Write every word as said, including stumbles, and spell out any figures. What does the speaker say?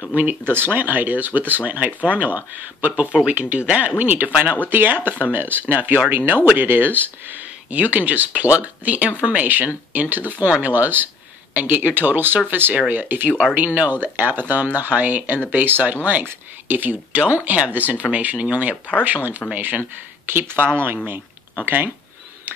We need, the slant height is with the slant height formula. But before we can do that, we need to find out what the apothem is. Now, if you already know what it is, you can just plug the information into the formulas and get your total surface area if you already know the apothem, the height, and the base side length. If you don't have this information and you only have partial information, keep following me, okay?